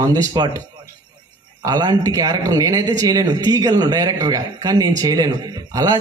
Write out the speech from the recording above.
On the spot. అలాంటి character నేనైతే చేయలేను, తీయగలను డైరెక్టర్గా, కానీ నేను చేయలేను. అలా.